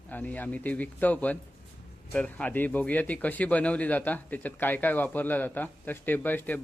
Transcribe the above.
आणि आम्ही ते विकतो पण. तर आधी बघूया ती कशी बनवली जाता, त्याच्यात काय काय वापरलं जाता. तर step by step.